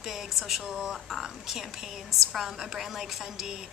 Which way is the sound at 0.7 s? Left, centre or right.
Centre.